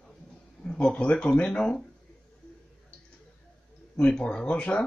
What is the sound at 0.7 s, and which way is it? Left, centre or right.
Speech, centre.